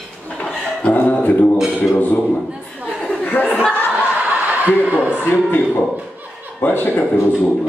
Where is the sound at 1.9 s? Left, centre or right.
Left.